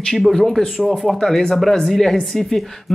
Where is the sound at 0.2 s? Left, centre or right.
Centre.